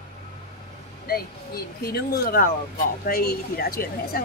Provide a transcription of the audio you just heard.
Đây, nhìn khi nước mưa vào vỏ cây thì đã chuyển hết sang.